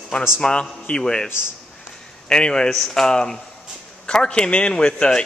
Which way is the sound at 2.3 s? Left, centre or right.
Centre.